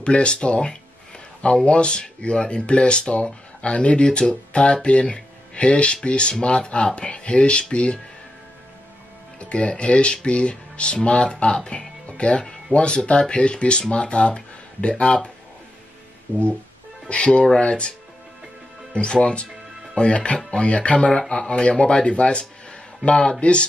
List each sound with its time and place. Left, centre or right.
0.0 s speech: left
9.4 s speech: left
16.3 s music: right
17.1 s speech: left
18.9 s speech: left
21.1 s speech: centre